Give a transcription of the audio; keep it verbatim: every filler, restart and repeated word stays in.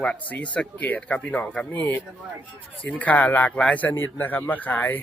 หวัดศรีสะเกษครับพี่น้องครับมี สินค้าหลากหลายชนิดนะครับ มาขาย